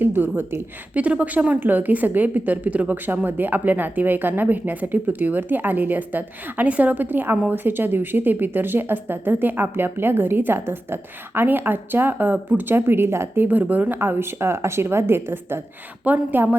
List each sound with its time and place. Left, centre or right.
0.0 s speech: right